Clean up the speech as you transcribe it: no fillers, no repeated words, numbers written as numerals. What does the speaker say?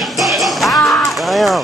Damn.